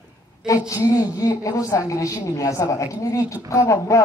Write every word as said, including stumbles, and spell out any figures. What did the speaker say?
Echiri eye egosangira shilingi mia saba, lakini rituko abamura.